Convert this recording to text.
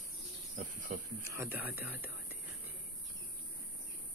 Hafif hafif. Hadi hadi hadi hadi.